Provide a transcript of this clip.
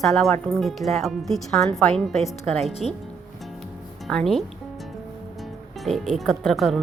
मसाला वाटून घेतला आहे. अगदी छान फाईन पेस्ट करायची आणि ते एकत्र करून.